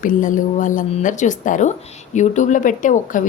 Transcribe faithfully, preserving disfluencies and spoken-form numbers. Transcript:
పిల్లలు వాళ్ళందరూ చూస్తారు. యూట్యూబ్లో పెట్టే ఒక్క.